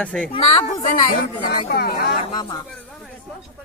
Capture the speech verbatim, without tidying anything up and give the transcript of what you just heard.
না বুঝে নাই, বুঝে নাই তুমি আমার মামা।